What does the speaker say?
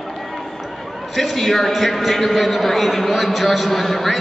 50-yard kick taken by number 81, Joshua.